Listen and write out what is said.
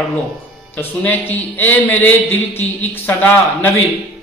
लोक। तो सुने कि ए मेरे दिल की एक सदा नवीन।